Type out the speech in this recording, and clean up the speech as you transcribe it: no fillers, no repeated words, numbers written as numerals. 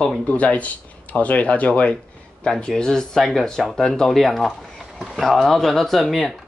透明度在一起，好，所以它就会感觉是三个小灯都亮啊。好，然后转到正面。